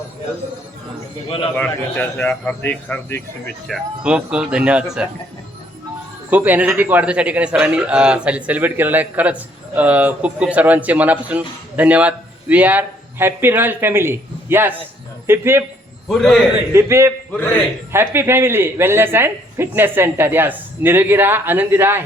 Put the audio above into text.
वाढदिवसाच्या हार्दिक हार्दिक शुभेच्छा. खूप खूप धन्यवाद सर. खूप एनर्जेटिक वाढदिवस या ठिकाणी सरांनी सेलिब्रेट केलेला आहे. खरंच खूप खूप सर्वांचे मनापासून धन्यवाद. We are happy royal family. Yes, hip hip hip hip happy family wellness and fitness center. Yes, निरोगी राहा, आनंदी राहा.